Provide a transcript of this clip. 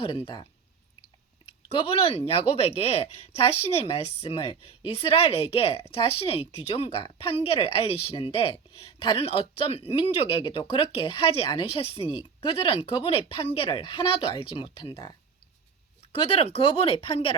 흐른다. 그분은 야곱에게 자신의 말씀을, 이스라엘에게 자신의 규정과 판결을 알리시는데 다른 어떤 민족에게도 그렇게 하지 않으셨으니 그들은 그분의 판결을 하나도 알지 못한다. 그들은 그분의 판결을